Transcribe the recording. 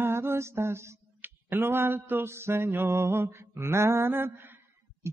Estás en lo alto, Señor. Na, na.